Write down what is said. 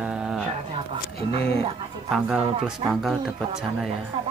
Ini pangkal plus pangkal dapat sana ya.